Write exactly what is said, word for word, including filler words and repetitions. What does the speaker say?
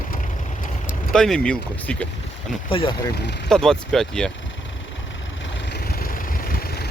Та й не мілко, стільки. А ну, Та я грибу. Та двадцять п'ять є.